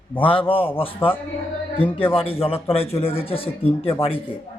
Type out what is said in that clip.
ভয়াবহ অবস্থা, তিনটে বাড়ি জলের তলায় চলে গেছে। সে তিনটে বাড়িকে